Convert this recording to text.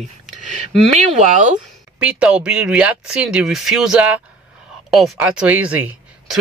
Meanwhile, Peter Obi reacting the refusal of Arthur Eze to